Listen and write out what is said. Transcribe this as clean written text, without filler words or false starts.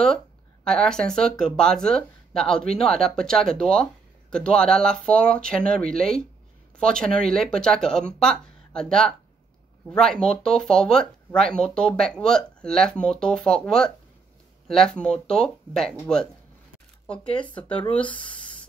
IR sensor ke buzzer dan Arduino ada pecah kedua. Kedua adalah 4 channel relay. 4 channel relay pecah keempat, ada right motor forward, right motor backward, left motor forward, left motor backward. Okey, seterus.